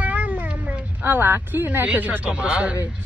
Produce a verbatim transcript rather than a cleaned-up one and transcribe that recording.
Olha lá, aqui, né, que a gente compra sorvete.